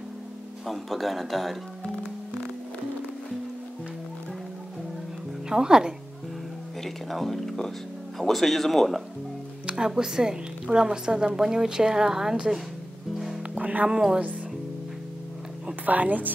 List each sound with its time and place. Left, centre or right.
0.7 s speech: centre
5.5 s a woman's voice: centre
6.8 s speech: centre
9.7 s a woman's voice: centre
13.6 s music: right
13.8 s a woman's voice: centre
15.8 s speech: right